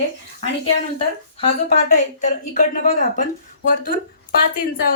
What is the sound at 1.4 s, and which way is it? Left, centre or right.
A woman's voice, left.